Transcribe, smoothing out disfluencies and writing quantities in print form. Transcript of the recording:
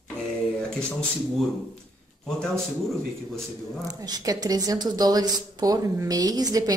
A questão do seguro. Quanto é o seguro, Vi, que você viu lá? Acho que é 300 dólares por mês, dependendo.